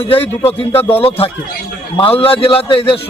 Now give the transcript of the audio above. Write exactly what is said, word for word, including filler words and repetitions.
অনুযায়ী দুটো তিনটা দলও থাকে। মালদা জেলাতে এদের।